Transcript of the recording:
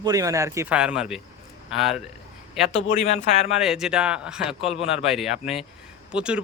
পরিমাণে আর কি ফায়ার মারবে। আর এত পরিমাণ ফায়ার মারে যেটা কল্পনার বাইরে। আপনি প্রচুর।